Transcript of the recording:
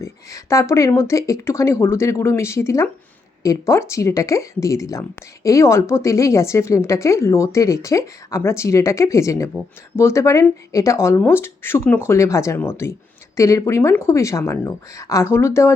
তারপর এর মধ্যে একটুখানি হলুদের গুঁড়ো মিশিয়ে দিলাম। এরপর চিড়েটাকে দিয়ে দিলাম। এই অল্প তেলেই গ্যাসের ফ্লেমটাকে লোতে রেখে আমরা চিড়েটাকে ভেজে নেব। বলতে পারেন এটা অলমোস্ট শুকনো খোলে ভাজার মতোই। তেলের পরিমাণ খুবই সামান্য। আর হলুদ দেওয়ার